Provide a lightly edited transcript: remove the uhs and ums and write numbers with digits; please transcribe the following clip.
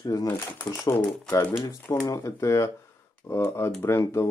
Значит, пришел кабель, вспомнил, это я от бренда.